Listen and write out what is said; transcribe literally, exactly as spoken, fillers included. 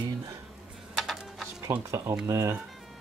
Just plonk that on there.